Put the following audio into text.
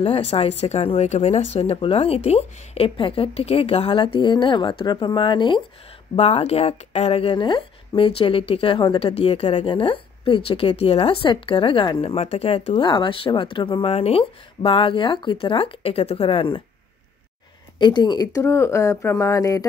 Size එක අනුව ඒක වෙනස් වෙන්න පුළුවන්. ඉතින් ඒ පැකට් එකේ ගහලා තියෙන වතුර ප්‍රමාණයෙන් භාගයක් අරගෙන මේ ජෙලි ටික හොඳට දිය කරගෙන ෆ්‍රිජ් එකේ තියලා සෙට් කරගන්න. මතක ඇතුව අවශ්‍ය වතුර ප්‍රමාණයෙන් භාගයක් විතරක් එකතු කරන්න. ඉතින් ඉතුරු ප්‍රමාණයට